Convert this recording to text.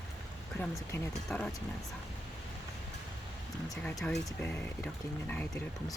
그러면서 걔네들 떨어지면서 제가 저희 집에 이렇게 있는 아이들을 봄.